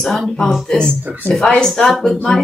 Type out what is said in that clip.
Concerned about this. If I start with my